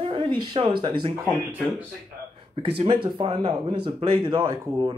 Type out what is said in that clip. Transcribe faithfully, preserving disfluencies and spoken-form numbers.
It really shows that there's incompetence, because you're meant to find out when there's a bladed article or an